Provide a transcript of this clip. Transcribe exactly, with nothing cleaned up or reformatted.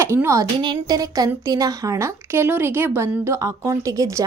ಇನ್ನು ಹದಿನೆಂಟನೇ ಕಂತಿನ ಹಣ ಕೆಲವರಿಗೆ ಬಂದು ಅಕೌಂಟಿಗೆ.